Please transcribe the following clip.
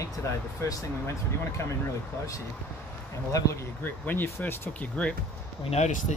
Today, the first thing we went through, do you want to come in really close here and we'll have a look at your grip. When you first took your grip, we noticed that